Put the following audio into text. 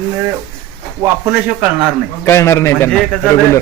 वापरल्याशिवाय कळणार नाही. कळणार नाही त्यांना. म्हणजे कसं झालं, रेग्युलर.